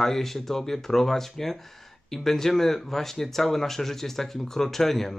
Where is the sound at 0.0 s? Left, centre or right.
Centre.